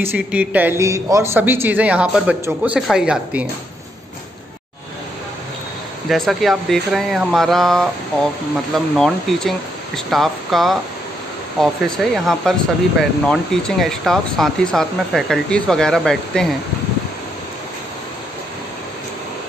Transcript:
CT, tally और सभी चीज़ें यहाँ पर बच्चों को सिखाई जाती हैं। जैसा कि आप देख रहे हैं, हमारा मतलब non teaching staff का ऑफिस है। यहाँ पर सभी non teaching staff साथ ही साथ में फैकल्टीज़ वगैरह बैठते हैं।